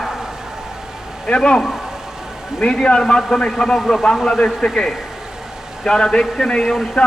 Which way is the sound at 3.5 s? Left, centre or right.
Centre.